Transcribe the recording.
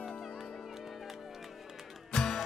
(no speech)